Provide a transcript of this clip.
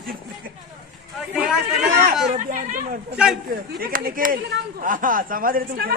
ठीक है निखिल, हाँ समझ रहे तुम।